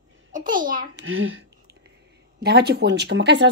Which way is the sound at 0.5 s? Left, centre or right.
Right.